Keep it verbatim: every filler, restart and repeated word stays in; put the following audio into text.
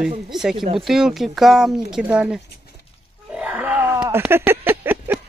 Всякие бутылки, камни кидали.